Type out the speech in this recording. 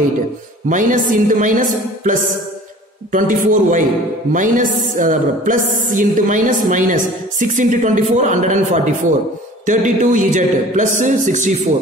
8 minus into minus plus 24y minus plus into minus minus 6 into 24 144 32z plus 64.